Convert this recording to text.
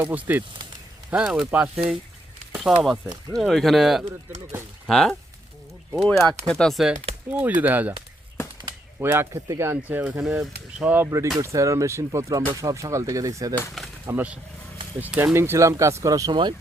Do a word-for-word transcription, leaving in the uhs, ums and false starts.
উপস্থিত। হ্যাঁ, ওই পাশেই সব আছে। হ্যাঁ, ওইখানে, হ্যাঁ, ওই আখ ক্ষেত আছে, ওই যে দেখা যায়, ওই আখ ক্ষেত থেকে আনছে। ওইখানে সব রেডি করছে এরা মেশিনপত্র। আমরা সব সকাল থেকে দেখছি এদের। আমরা স্ট্যান্ডিং ছিলাম কাজ করার সময়।